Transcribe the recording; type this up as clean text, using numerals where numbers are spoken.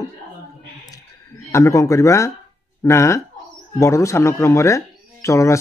ଆମେ କ'ଣ କରିବା ନା ବଡ଼ରୁ ସାନ କ୍ରମରେ ଚଳରାଶି।